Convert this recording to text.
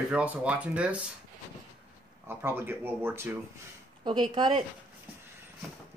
If you're also watching this, I'll probably get World War II. Okay, cut it.